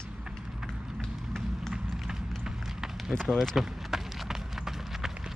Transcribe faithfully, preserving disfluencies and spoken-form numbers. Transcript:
Let's go, let's go.